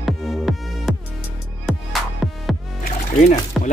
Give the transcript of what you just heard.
Ayun na, wala.